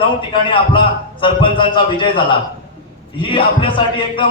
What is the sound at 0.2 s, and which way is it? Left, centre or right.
A man's voice, left.